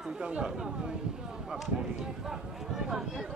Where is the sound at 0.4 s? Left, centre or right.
Centre.